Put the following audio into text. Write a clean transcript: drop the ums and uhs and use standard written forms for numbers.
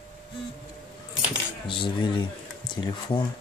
Завели телефон.